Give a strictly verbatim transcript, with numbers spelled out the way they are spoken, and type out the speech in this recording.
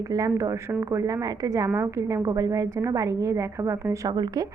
দেখলাম, দর্শন করলাম, আর একটা জামাও কিনলাম গোপাল ভাইয়ের জন্য। বাড়ি গিয়ে দেখাবো আপনাদের সকলকে।